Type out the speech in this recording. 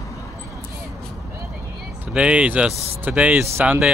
Today is Sunday.